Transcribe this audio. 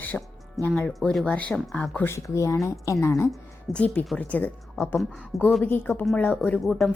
ഞങ്ങൾ ഒരു വർഷം ആഘോഷിക്കുകയാണ് എന്നാണ് GP കുറിച്ചത്. ഒപ്പം ഗോപികയ്ക്കൊപ്പമുള്ള ഒരു കൂട്ടം.